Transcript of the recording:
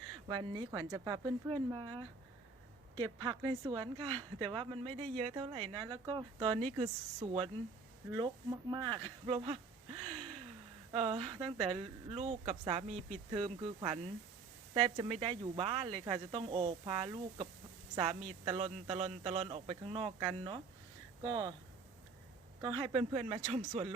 วันนี้ขวัญจะพาเพื่อนๆมา เก็บผักในสวนค่ะ แต่ว่ามันไม่ได้เยอะเท่าไหร่นะ แล้วก็ตอนนี้คือสวนรกมากๆ เพราะว่า ตั้งแต่ลูกกับสามีปิดเทอมคือขวัญแทบจะไม่ได้อยู่บ้านเลยค่ะ จะต้องออกพาลูกกับสามีตะลอนตะลอนตะลอนออกไปข้างนอกกันเนาะ ก็ให้เพื่อนๆมาชมสวน